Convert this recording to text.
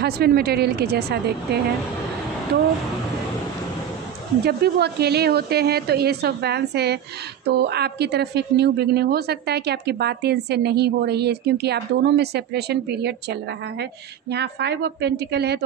Husband material के जैसा देखते हैं। तो जब भी वो अकेले होते हैं तो ये सब वैंस है, तो आपकी तरफ एक न्यू बिगनिंग हो सकता है कि आपकी बातें इनसे नहीं हो रही है, क्योंकि आप दोनों में सेपरेशन पीरियड चल रहा है। यहाँ 5 ऑफ पेंटिकल है, तो।